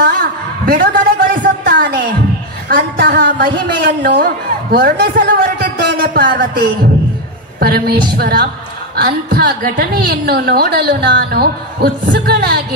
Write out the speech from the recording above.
ಬಿಡುಗಡೆಗೊಳಿಸುತ್ತಾನೆ. ಅಂತಹ ಮಹಿಮೆಯನ್ನು ವರ್ಣಿಸಲು ಹೊರಟಿದ್ದೇನೆ ಪಾರ್ವತಿ. ಪರಮೇಶ್ವರ, ಅಂಥ ಘಟನೆಯನ್ನು ನೋಡಲು ನಾನು ಉತ್ಸುಕಳಾಗಿ.